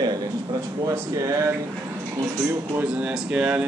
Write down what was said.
A gente praticou SQL, construiu coisas em SQL.